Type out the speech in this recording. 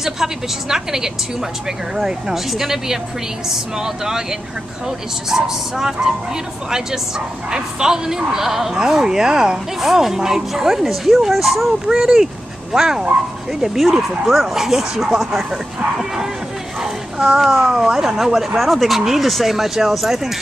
A puppy, but she's not going to get too much bigger. Right, no. She's going to be a pretty small dog, and her coat is just so soft and beautiful. I've fallen in love. Oh, yeah. Oh, my goodness. You are so pretty. Wow. You're the beautiful girl. Yes, you are. Oh, I don't know what, I don't think we need to say much else. I think